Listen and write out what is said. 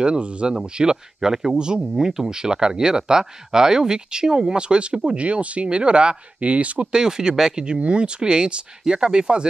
Anos usando a mochila, e olha que eu uso muito mochila cargueira, tá? Eu vi que tinha algumas coisas que podiam sim melhorar e escutei o feedback de muitos clientes e acabei fazendo.